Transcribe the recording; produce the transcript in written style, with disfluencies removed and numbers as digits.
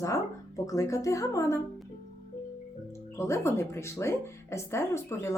Покликати Гамана. Коли вони прийшли, Естер розповіла.